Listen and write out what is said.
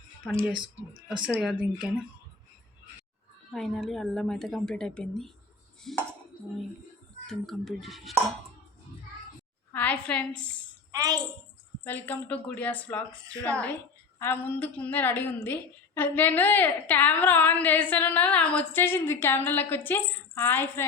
పని చేసుకు వస్తుంది కదా దీనికైనా. ఫైనల్లీ అల్లం అయితే కంప్లీట్ అయిపోయింది. మొత్తం కంప్లీట్ చేసేసిన. Hi friends, welcome to Gudiya's vlogs. చూడండి, ఆ ముందుకు ముందే రెడీ ఉంది. నేను కెమెరా ఆన్ చేస్తాను, ఆమె వచ్చేసింది కెమెరాలోకి వచ్చి. Hi friends.